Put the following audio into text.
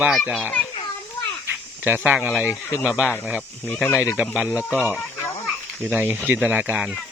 ว่าจะสร้างอะไรขึ้นมาบ้างนะครับ มีทั้งในดึกดำบรรพ์แล้วก็ อยู่ในจินตนาการ